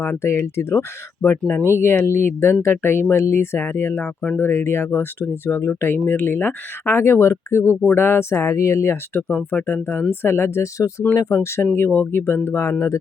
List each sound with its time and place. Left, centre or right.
0.0 s speech: left
4.0 s speech: centre
4.4 s speech: left
9.3 s speech: centre